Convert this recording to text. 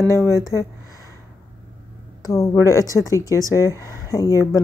बने हुए थे, तो बड़े अच्छे तरीके से ये।